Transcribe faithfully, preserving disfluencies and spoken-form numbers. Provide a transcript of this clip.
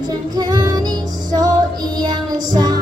想看你手一样的伤。